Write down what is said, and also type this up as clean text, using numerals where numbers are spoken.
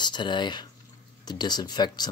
Today to disinfect some.